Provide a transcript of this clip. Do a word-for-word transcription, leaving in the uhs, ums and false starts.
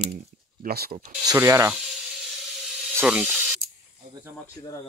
Laskub. Suri ära. Surnud. Aga sa maksid ära ka.